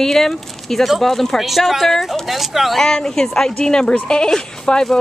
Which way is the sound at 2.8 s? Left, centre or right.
Centre.